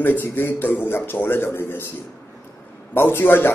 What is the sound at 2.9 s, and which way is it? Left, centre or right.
Speech, left.